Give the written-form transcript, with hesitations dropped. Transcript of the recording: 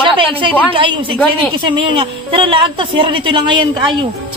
Siya ba excited kaayo, excited kasi mayor nga. Tara laag ta sira dito lang ayan kaayo.